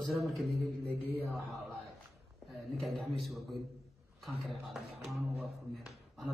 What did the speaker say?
Sare markii la geeya waxaa la dhahay ninkaa gacmihiisa waa goyn, kaan kale qaadan, gacmahana waa furmeen.